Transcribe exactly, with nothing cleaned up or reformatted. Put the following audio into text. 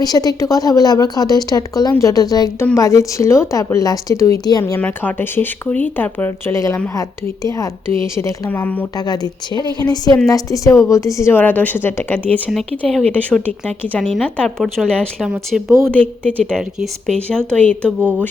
এর সাথে একটু কথা বলে আবার খাওয়া দাওয়া স্টার্ট করলাম। জটাটা একদম বাজে ছিল। তারপর লাস্টে দই দিয়ে আমি আমার খাওয়াটা শেষ করি। তারপর চলে গেলাম হাত ধুইতে। হাত ধুয়ে এসে দেখলাম আম্মু টাকা দিচ্ছে। আর এখানে সিএম নাচতেছে, ও বলতেছে যে ওরা দশ হাজার টাকা দিয়েছে নাকি, যাই হোক এটা সঠিক নাকি জানি না। তারপর চলে আসলাম হচ্ছে বউ দেখতে, যেটা আর কি স্পেশাল। তো এই তো বউ।